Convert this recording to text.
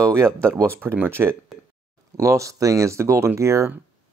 So yeah, that was pretty much it. Last thing is the golden gear.